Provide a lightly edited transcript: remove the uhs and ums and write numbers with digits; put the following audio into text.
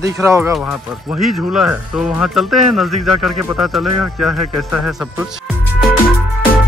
दिख रहा होगा वहाँ पर, वही झूला है। तो वहाँ चलते हैं, नजदीक जा करके पता चलेगा क्या है कैसा है सब कुछ।